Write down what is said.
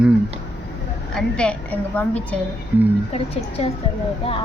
అంతే, ఇంక పంపించారు. ఇక్కడ చెక్ చేస్తుంది అయితే.